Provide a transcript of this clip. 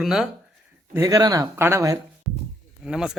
पूर्ण हे करा ना, काढा बाहेर. नमस्कार.